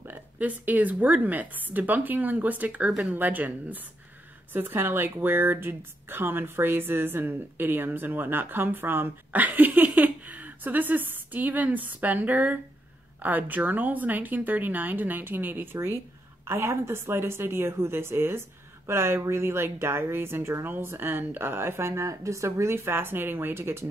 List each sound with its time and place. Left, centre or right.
0.0 s speech: right
2.9 s speech: centre
3.2 s a woman's voice: right